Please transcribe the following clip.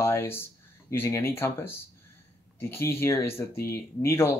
Size using any compass. The key here is that the needle